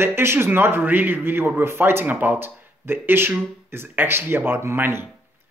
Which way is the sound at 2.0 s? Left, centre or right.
Right.